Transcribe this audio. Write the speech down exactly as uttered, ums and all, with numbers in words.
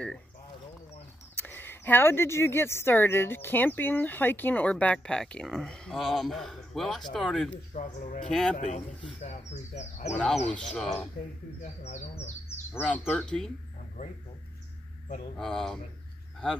How did you get started camping, hiking, or backpacking? Um, well, I started camping when I was uh, around thirteen. Um, I had